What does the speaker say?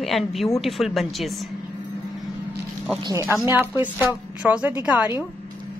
And beautiful bunches. Okay, अब मैं आपको इसका ट्राउज़र दिखा रही हूँ।